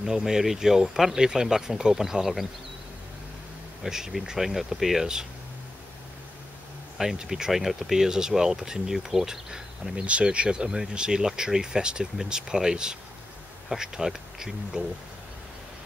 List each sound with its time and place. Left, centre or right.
0.0 s speech: centre
3.8 s speech: centre
7.0 s speech: centre
10.0 s speech: right; by 14.9 s centre